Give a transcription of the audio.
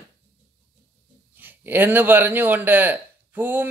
എന്ന് പറഞ്ഞുകൊണ്ട് ഭൂമി.